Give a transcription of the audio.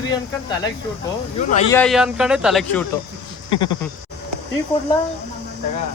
ಅನ್ಕೊಂಡ್ ತಲೆಗೆ ಶೂಟು, ಇವನು ಅಯ್ಯ ಅಯ್ಯ ಅನ್ಕೊಂಡೆ ತಲೆಗೆ ಶೂಟು. ಟೀ ಕೊಡ್ಲಾ?